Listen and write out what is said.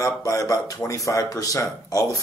Up by about 25%. All the